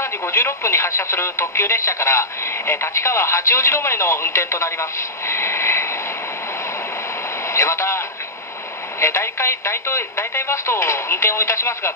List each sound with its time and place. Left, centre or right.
0.0 s speech: left
5.3 s vehicle: left
7.5 s speech: left
9.0 s speech: left